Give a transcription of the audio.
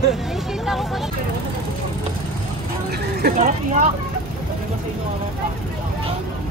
Nakikita ko kasi. Sarap iyak.